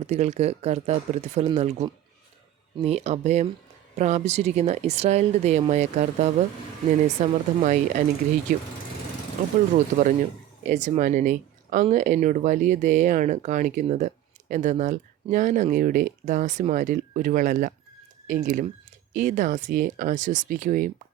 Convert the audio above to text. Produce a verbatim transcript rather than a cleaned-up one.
പ്രവൃത്തികൾക്ക് കർത്താവ് പ്രതിഫലം നൽകും. നീ അഭയം പ്രാപിച്ചിരിക്കുന്ന ഇസ്രായേലിന്റെ ദൈവമായ കർത്താവ് നിന്നെ സമൃദ്ധമായി അനുഗ്രഹിക്കും. അപ്പോൾ റൂത്ത് പറഞ്ഞു, യജമാനനെ, അങ്ങ് എന്നോട് വലിയ ദയയാണ് കാണിക്കുന്നത്. എന്തെന്നാൽ ഞാൻ അങ്ങയുടെ ദാസിമാരിൽ ഒരുവളല്ല. എങ്കിലും ഈ ദാസിയെ ആശ്വസിപ്പിക്കുകയും